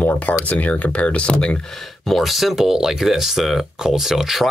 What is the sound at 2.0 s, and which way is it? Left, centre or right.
Speech, centre.